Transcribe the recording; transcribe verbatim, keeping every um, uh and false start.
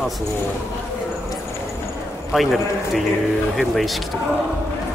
そのファイナルっていう変な意識とか。